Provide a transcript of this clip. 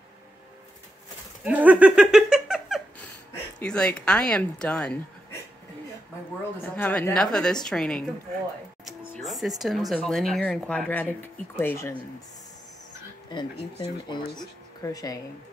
He's like, I am done. My world is I have enough of this training. Good boy. Systems of linear and quadratic equations. And Ethan is crocheting.